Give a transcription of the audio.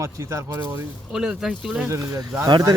তারপরে ওই।